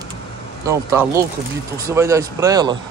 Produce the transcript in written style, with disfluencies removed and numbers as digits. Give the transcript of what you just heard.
Não, tá louco, Vitor? Você vai dar isso pra ela?